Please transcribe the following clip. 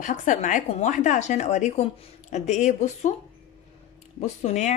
وهكسر معاكم واحدة عشان اوريكم قد إيه. بصوا ناعم.